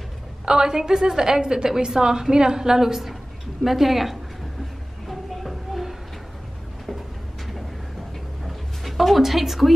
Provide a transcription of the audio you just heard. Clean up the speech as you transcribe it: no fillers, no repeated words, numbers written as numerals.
Oh, I think this is the exit that we saw. Mira, la luz. Vete allá. Oh, tight squeeze.